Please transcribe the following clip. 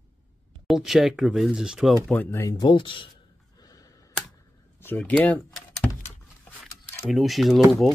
Volt check reveals is 12.9 volts. So again, we know she's a low volt.